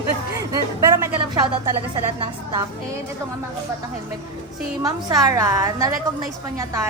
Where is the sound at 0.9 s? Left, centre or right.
Centre.